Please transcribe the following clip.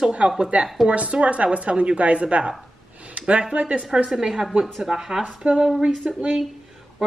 Health with that Four Swords I was telling you guys about. But I feel like this person may have went to the hospital recently, or